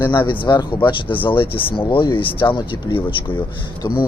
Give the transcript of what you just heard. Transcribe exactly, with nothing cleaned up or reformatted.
Вони навіть зверху, бачите, залиті смолою і стягнуті плівочкою. Тому